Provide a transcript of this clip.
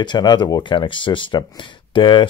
Another volcanic system, the